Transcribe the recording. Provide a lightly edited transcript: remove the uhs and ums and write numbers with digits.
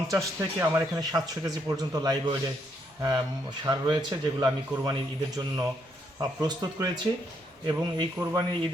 50 থেকে আমার এখানে 700 কেজি পর্যন্ত লাইভ ওয়েটে সার রয়েছে, যেগুলো আমি কোরবানির ঈদের জন্য প্রস্তুত করেছি। এবং এই কোরবানির ঈদ।